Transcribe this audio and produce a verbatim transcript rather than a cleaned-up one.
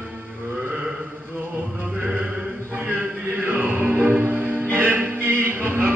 Perdóname si es Dios quien quiso.